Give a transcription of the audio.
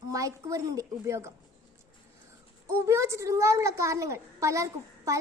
മയക്കുമരുന്നിന്റെ ഉപയോഗം. ഉപയോഗിച്ചു തുടങ്ങാനുള്ള കാരണങ്ങൾ പലർക്കും പല.